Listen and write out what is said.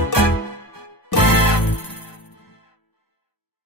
(no speech)